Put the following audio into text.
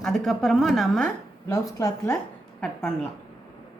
அதுக்கப்புறமா நம்ம ப்ளவுஸ் கிளாத்தில் கட் பண்ணலாம்.